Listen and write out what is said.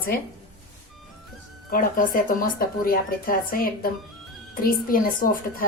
છે. કડક હશે તો મસ્ત પૂરી આપણી થશે, એકદમ ક્રિસ્પી અને સોફ્ટ.